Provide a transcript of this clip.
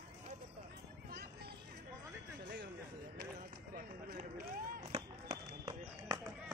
चलेगा हम लोग।